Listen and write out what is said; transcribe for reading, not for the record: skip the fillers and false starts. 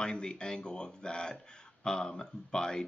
Find the angle of that by